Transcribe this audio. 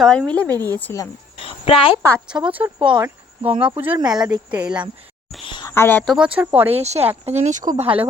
সবাই মিলে বেরিয়েছিলাম। প্রায় 5-6 বছর পর গঙ্গা পুজোর মেলা দেখতে এলাম। আর এত বছর পরে এসে একটা জিনিস খুব ভালো।